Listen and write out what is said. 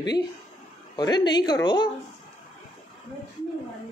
भी अरे नहीं करो।